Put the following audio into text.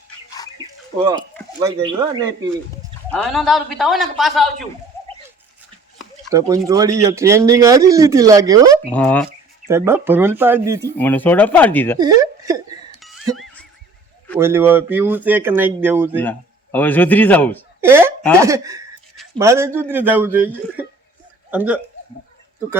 ઓ વઈ જજો હો, નહીં પીવી. હવે નો દારૂ પીતા હોય ને કે પાછા આવશું. તો પણ જોડી ટ્રેન્ડિંગ હારી લીધી લાગે હો. હા. સાહેબ, બાપ ભરોલ પાડી દીધી. મને સોડા પાડી દીધા. ઓલી હવે પીવું છે કે નાખી દેવું છે? ના, હવે સુધરી જવું છે. હે? હા. મારે સુધરી જવું જોઈએ. સમજો તું.